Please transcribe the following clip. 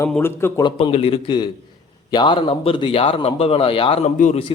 முழுக்க குழப்பங்கள் இருக்குது. யாரை நம்புறது, யாரை நம்ப வேணாம், யாரை நம்பி ஒரு விஷயத்தை.